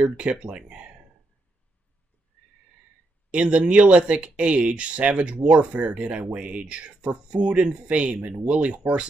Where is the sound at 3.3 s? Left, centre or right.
Right.